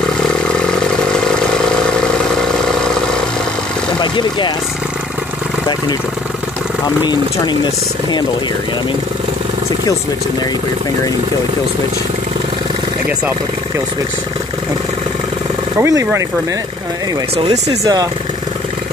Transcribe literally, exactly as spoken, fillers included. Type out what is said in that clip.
And by give it gas, back to neutral. I mean turning this handle here, you know what I mean? It's a kill switch in there. You put your finger in, you kill the kill switch. I guess I'll put the kill switch. Or we leave running for a minute. Uh, anyway, so this is uh,